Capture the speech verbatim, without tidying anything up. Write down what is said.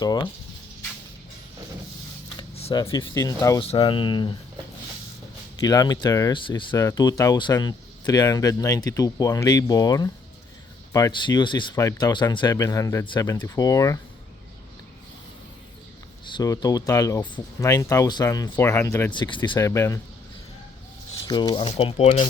Ito sa fifteen thousand kilometers is uh, two thousand three hundred ninety-two po ang labor. Parts used is five thousand seven hundred seventy-four. So total of nine thousand four hundred sixty-seven. So ang component